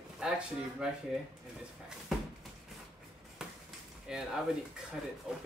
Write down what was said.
Actually, right here in this package. And I already cut it open.